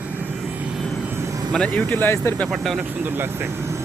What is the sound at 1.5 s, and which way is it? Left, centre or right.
Speech, centre.